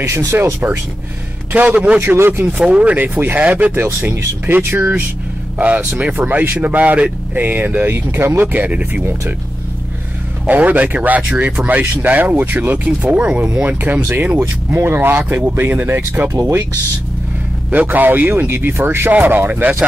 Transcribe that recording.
Salesperson. Tell them what you're looking for, and if we have it, they'll send you some pictures, some information about it, and you can come look at it if you want to. Or they can write your information down, what you're looking for, and when one comes in, which more than likely will be in the next couple of weeks, they'll call you and give you first shot on it. And that's how